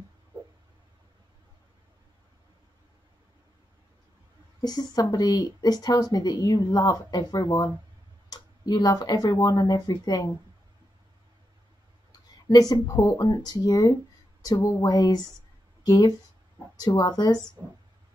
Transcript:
This is somebody, this tells me that you love everyone. You love everyone and everything. And it's important to you to always give to others.